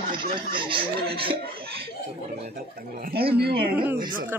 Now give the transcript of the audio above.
Ay, new word.